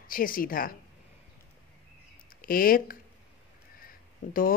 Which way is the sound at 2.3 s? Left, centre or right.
Left.